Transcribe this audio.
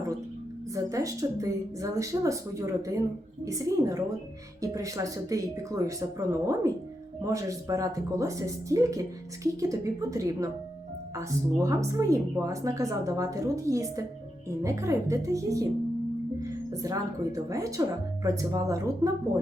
Рут: "За те, що ти залишила свою родину і свій народ, і прийшла сюди і піклуєшся про Ноомі, можеш збирати колосся стільки, скільки тобі потрібно". А слугам своїм Боаз наказав давати Рут їсти і не кривдити її. Зранку й до вечора працювала Рут на полі.